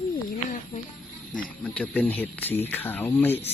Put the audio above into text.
น่ารักไหม นี่มันจะเป็นเห็ดสีขาวไม่